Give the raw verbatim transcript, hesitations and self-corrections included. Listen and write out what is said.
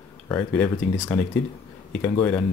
Right, with everything disconnected, you can go ahead and